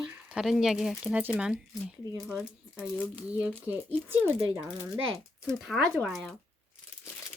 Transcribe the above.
다른 이야기 같긴 하지만. 네. 그리고 여기 이렇게 이 친구들이 나오는데 저 다 좋아요.